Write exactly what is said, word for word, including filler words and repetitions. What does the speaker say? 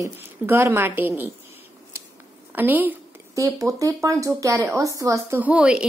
ઘર માટેની. અને તે પોતે પણ જો ક્યારે અસ્વસ્થ હોય.